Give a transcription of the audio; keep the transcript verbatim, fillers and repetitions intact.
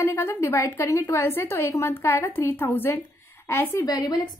करने का मतलब डिवाइड करेंगे ट्वेल्व से तो एक मंथ का आएगा थ्री थाउजेंड। ऐसी वेरिएबल।